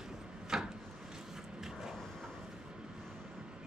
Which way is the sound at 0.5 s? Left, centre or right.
Centre.